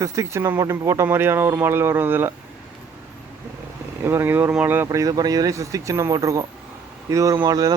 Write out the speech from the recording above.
ஸ்வஸ்திக் சின்னம் போட்ட மாதிரியான ஒரு மாடல் வரும் இதில். இது பாருங்க, இது ஒரு மாடல். அப்புறம் இது பாருங்க, இதுலேயும் ஸ்வஸ்திக் சின்னம் போட்டிருக்கும். இது ஒரு மாடல்.